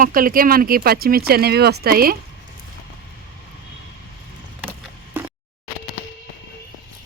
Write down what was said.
మొక్కలకే మనకి పచ్చిమిర్చి అనేవి వస్తాయి.